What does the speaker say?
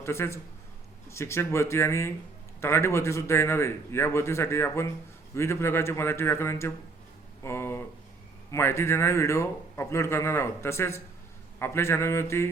तसेच शिक्षक भरती आणि तलाठी भरतीसुद्धा येणार आहे. या भरतीसाठी आपण विविध प्रकारचे मराठी व्याकरणाचे माहिती देणारे व्हिडिओ अपलोड करणार आहोत. तसेच आपल्या चॅनलवरती.